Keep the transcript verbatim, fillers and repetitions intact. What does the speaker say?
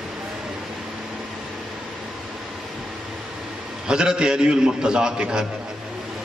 हज़रत अली उल मुर्तज़ा के घर।